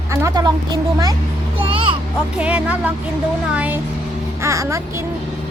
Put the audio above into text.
อ่ะน็อตจะลองกินดูไหม โอเคน็อตลองกินดูหน่อย อ่ะน็อตกิน